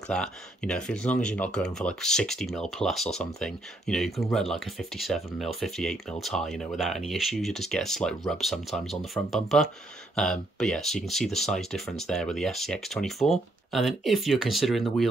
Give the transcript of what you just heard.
That, you know, if as long as you're not going for like 60 mil plus or something, you know, you can run like a 57 mil, 58 mil tire, you know, without any issues. You just get a slight rub sometimes on the front bumper. But yeah, so you can see the size difference there with the SCX24. And then if you're considering the wheel